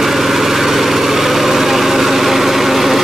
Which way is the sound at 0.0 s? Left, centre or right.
Centre.